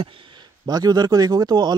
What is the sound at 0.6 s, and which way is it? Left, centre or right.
Speech, right.